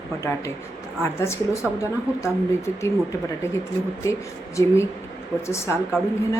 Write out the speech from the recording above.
बटाटे. तर अर्धाच किलो साबुदाणा होता म्हणून इथे 3 मोठे बटाटे घेतले होते, जे मी वरचं साल काढून घेणार.